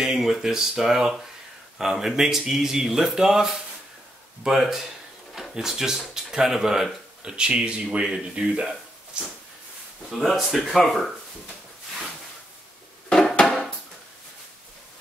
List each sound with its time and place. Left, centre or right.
0.0 s speech: centre
9.1 s a sound: right
10.1 s speech: centre